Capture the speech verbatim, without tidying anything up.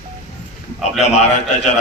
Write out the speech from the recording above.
आपल्या महाराष्ट्राच्या.